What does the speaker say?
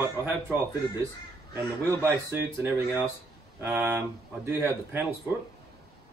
I have trial fitted this, and the wheelbase suits and everything else. I do have the panels for it.